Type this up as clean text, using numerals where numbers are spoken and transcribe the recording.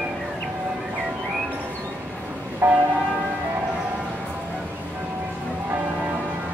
(no speech)